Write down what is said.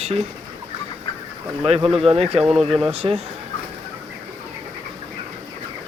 আল্লাহ ভালো জানে কেমন ওজন আসে।